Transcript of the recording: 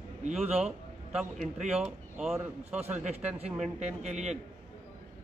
Use हो तब entry हो और social distancing maintain के लिए।